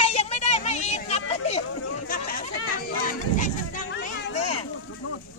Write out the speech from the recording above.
ยังไม่ได้มาอีกกลับมาอีก กระเป๋าสตางค์ก่อนได้สตางค์ไหม แม่